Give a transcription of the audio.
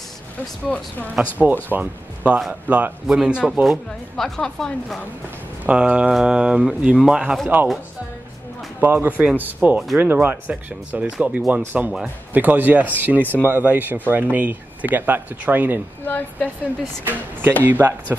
A sports one. A sports one, like women's football. But I can't find one. You might have to. Oh, biography and sport. You're in the right section, so there's got to be one somewhere. Because yes, she needs some motivation for her knee to get back to training. Life, death and biscuits. Get you back to